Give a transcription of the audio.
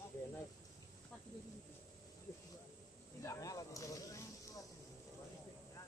Tidak.